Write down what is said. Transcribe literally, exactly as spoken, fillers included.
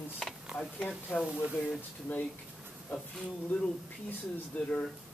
I can't tell whether it's to make a few little pieces that are.